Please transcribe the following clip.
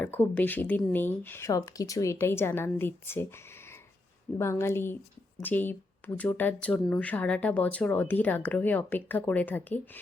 খুব বেশি দিন নেই, সব কিছু এটাই জানান দিচ্ছে। বাঙালি যেই পুজোটার জন্য সারাটা বছর অধীর আগ্রহে অপেক্ষা করে থাকে,